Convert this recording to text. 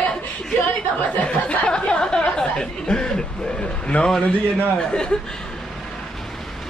Yo ahorita pues. No, no dije nada.